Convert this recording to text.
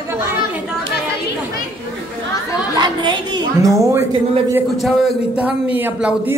No, es que no le había escuchado de gritar ni aplaudir.